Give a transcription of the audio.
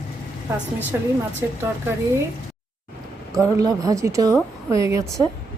পাঁচমিশালি মাছের তরকারি, করলা ভাজিটাও হয়ে গেছে।